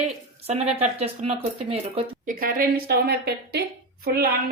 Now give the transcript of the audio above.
సన్నగా కట్ చేసుకున్న కొత్తిమీర. ఈ కర్రీని స్టవ్ మీద పెట్టి ఫుల్ ఆన్.